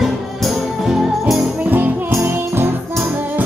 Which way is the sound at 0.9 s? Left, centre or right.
Centre.